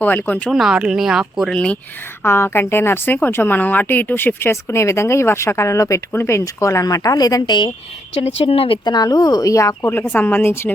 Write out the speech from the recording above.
కొంచెం నారుల్ని, ఆకుకూరల్ని, కంటైనర్స్ని కొంచెం మనం అటు ఇటు షిఫ్ట్ చేసుకునే విధంగా ఈ వర్షాకాలంలో పెట్టుకుని పెంచుకోవాలన్నమాట. లేదంటే చిన్న చిన్న విత్తనాలు ఈ ఆకుకూరలకు సంబంధించినవి.